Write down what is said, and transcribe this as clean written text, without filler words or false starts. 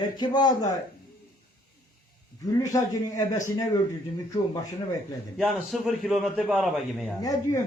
Erkibağ'da Güllü Sacı'nın ebesine öldürdüm. İki on başını bekledim. Yani 0 kilometre bir araba gibi yani. Ne diyorsun?